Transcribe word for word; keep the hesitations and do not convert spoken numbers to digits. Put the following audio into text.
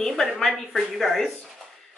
But it might be for you guys.